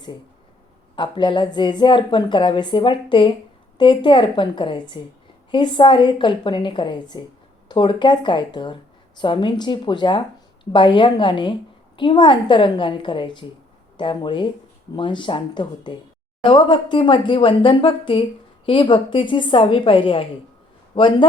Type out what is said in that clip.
आपल्याला जे जे अर्पण करावेसे वाटते ते ते अर्पण करायचे. हे सारे कल्पनेने करायचे. थोडक्यात काय तर स्वामींची पूजा बाह्यांगाने किंवा अंतरंगाने करायची, त्यामुळे मन शांत होते. नवभक्तीमधली वंदनभक्ती ही भक्तीची सहावी पायरी आहे. वंदन.